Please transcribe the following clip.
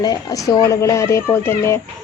സ്റ്റോളുകൾ, അതേപോലെ തന്നെ.